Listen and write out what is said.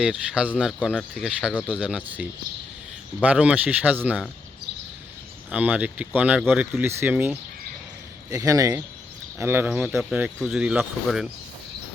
সাজনার corner থেকে স্বাগত জানাচ্ছি। 12 মাসি সাজনা আমার একটি কর্নার গড়ে তুলেছি আমি। এখানে আল্লাহর রহমতে আপনারা একটু যদি লক্ষ্য করেন,